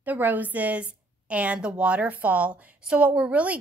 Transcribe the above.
the roses, and the waterfall. So what we're really